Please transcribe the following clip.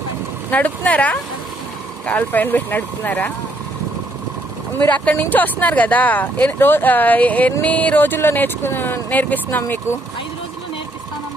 నడుపుతున్నారా? కాలు పైన పెట్టి నడుపుతున్నారా? మీరు అక్కడి నుంచి వస్తున్నారు కదా, ఎన్ని రోజుల్లో నేర్పిస్తున్నాం మీకు? 5 రోజుల్లో నేర్పిస్తాను.